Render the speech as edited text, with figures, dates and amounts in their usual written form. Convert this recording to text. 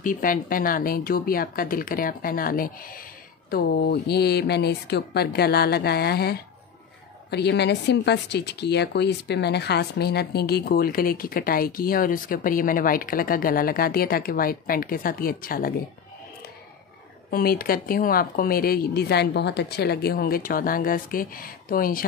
भी पैंट पहना लें, जो भी आपका दिल करे आप पहना लें। तो ये मैंने इसके ऊपर गला लगाया है और ये मैंने सिंपल स्टिच किया है, कोई इस पर मैंने ख़ास मेहनत नहीं की। गोल गले की कटाई की है और उसके ऊपर ये मैंने वाइट कलर का गला लगा दिया ताकि वाइट पैंट के साथ ये अच्छा लगे। उम्मीद करती हूँ आपको मेरे डिज़ाइन बहुत अच्छे लगे होंगे 14 अगस्त के। तो इंशाअल्लाह।